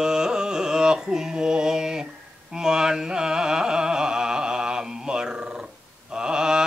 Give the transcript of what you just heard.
humung manamer.